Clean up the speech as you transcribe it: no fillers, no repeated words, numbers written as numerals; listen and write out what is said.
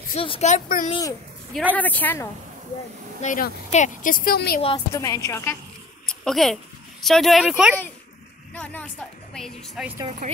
Subscribe for me. You don't have a channel. Yeah. No, you don't. Here, just film me while I do my intro, okay? Okay. So do I record? No, stop. Wait, are you still recording?